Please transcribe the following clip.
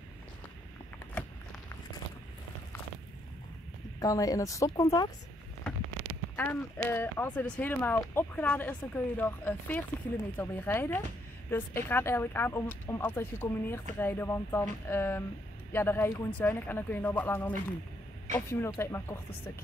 Kan hij in het stopcontact. En als hij dus helemaal opgeladen is, dan kun je er 40 kilometer mee rijden. Dus ik raad eigenlijk aan om altijd gecombineerd te rijden, want dan rij je gewoon zuinig en dan kun je er wat langer mee doen. Of je moet altijd maar korte stukjes.